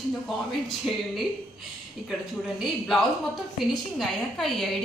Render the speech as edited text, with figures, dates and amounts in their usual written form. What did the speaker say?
Comment చేయండి. ఇక్కడ చూడండి, బ్లౌజ్ మొత్తం ఫినిషింగ్ అయ్యాక ఈ ఐడియా.